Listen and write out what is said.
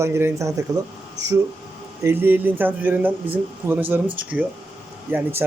Gelen internet takılı. Şu 50-50 internet üzerinden bizim kullanıcılarımız çıkıyor. Yani içeride.